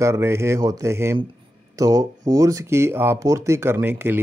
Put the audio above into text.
कर रहे होते हैं तो ऊर्जा की आपूर्ति करने के लिए।